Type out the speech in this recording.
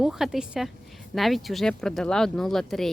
Рухатися. Навіть вже продала одну лотерею.